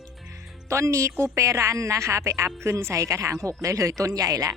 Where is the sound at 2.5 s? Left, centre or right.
Right.